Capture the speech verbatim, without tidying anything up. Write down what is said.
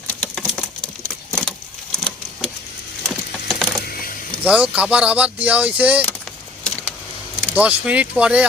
যাই হোক, খাবার আবার দেওয়া হয়েছে দশ মিনিট পরে।